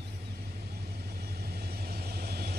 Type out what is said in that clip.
(no speech)